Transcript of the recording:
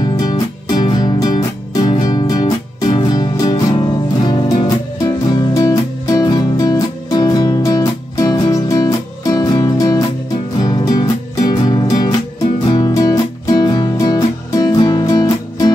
(no speech)